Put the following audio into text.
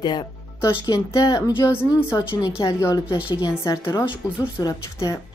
Toshkentda mijozining sochini kalga olib tashlagan sartarosh uzr so'rab chiqdi.